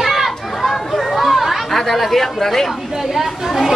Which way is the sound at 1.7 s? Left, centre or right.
Centre.